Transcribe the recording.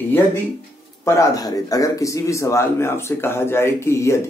यदि पर आधारित, अगर किसी भी सवाल में आपसे कहा जाए कि यदि।